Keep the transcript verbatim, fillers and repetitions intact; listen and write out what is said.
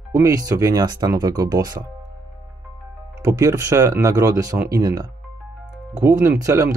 umiejscowienia stanowego bossa. Po pierwsze, nagrody są inne. Głównym celem.